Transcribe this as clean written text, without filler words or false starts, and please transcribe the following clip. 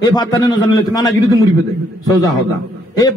Ei pattani no janile tumi ana juri muribe de. Soja hoda. Ei.